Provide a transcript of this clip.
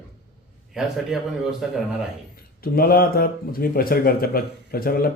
ह्यासाठी आपण व्यवस्था करणार आहे. तुम्हाला आता तुम्ही प्रचार करता, प्रचाराला.